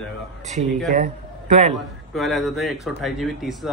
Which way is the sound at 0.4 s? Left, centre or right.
Right.